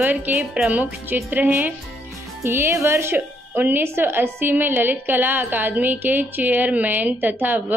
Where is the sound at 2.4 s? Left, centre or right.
Right.